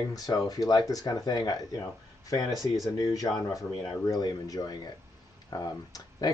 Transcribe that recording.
So if you like this kind of thing, fantasy is a new genre for me, and I really am enjoying it. Thanks.